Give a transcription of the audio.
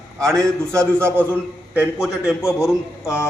आणि दुसऱ्या दिवसापासून टेम्पोचे टेम्पो भरून.